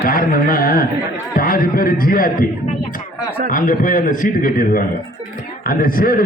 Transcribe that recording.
காரணம்னா பாதி பேர் ஜிஆர்டி அங்க போய் அந்த சீட்டு கட்டிடுவாங்க. அந்த சேடு.